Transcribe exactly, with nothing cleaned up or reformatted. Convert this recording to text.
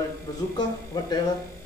Bazooka, whatever.